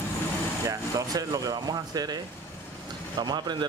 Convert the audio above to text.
Ya, entonces lo que vamos a hacer es, vamos a prender.